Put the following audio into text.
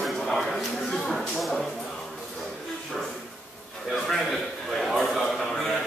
Yeah, I was trying to like Orzhov counter.